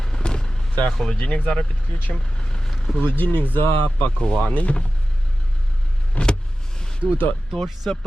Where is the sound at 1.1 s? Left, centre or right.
Left.